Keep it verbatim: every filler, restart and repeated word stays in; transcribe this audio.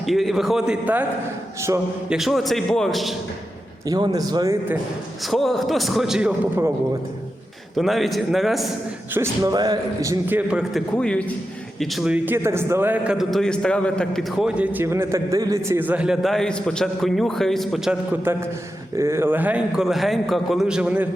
І виходить так, що якщо цей борщ, його не зварити, хто схоче його попробувати? То навіть нараз щось нове жінки практикують, і чоловіки так здалека до тої страви так підходять, і вони так дивляться і заглядають, спочатку нюхають, спочатку так легенько-легенько, а коли вже вони